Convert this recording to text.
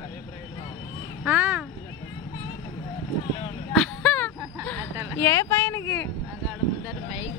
ఏ పైనకి? పైకి.